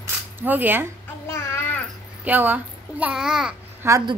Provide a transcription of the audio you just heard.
हो गया? क्या हुआ? हाथ.